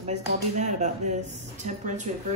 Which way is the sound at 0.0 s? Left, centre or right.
Right.